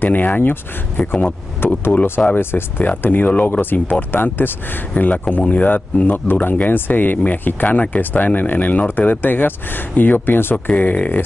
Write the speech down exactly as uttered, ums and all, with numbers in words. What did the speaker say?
Tiene años, que como tú, tú lo sabes, este, ha tenido logros importantes en la comunidad duranguense y mexicana que está en, en el norte de Texas, y yo pienso que